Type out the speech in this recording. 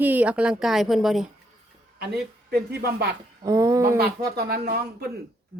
ที่ออกกำลังกายเพิ่นบ่นี่ อันนี้เป็นที่บำบัด อ๋อ บำบัดเพราะตอนนั้นน้องเพิ่น